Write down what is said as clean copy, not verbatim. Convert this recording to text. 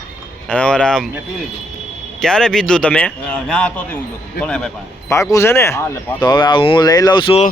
અને અમારા મેં પી લીધું. ક્યારે પીધું તમે? ના, તો હું ગયો તણેભાઈ પાસે. પાકું છે ને? હા, એટલે પાકું. તો હવે આ હું લઈ લઉં છું.